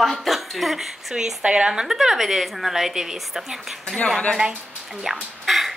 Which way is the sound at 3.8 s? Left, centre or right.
Centre.